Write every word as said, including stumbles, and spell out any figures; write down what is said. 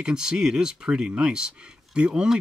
You can see it is pretty nice. The only